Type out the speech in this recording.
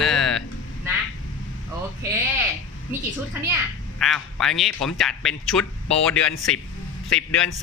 อ นะ โอเค มีกี่ชุดคะเนี่ย อ้าวไปงี้ผมจัดเป็นชุดโปรเดือน 10 10 เดือน